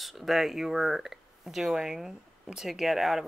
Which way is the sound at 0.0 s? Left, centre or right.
Centre.